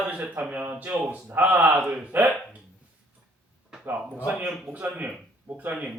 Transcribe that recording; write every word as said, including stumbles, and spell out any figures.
둘, 셋 하면 찍어보겠습니다. 하나, 둘, 셋. 자, 목사님, 목사님, 목사님.